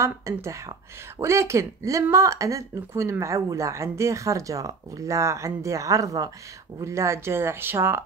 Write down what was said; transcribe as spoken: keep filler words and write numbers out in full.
نتاعها. ولكن لما أنا نكون معوله، عندي خرجه ولا عندي عرضه ولا جا عشاء.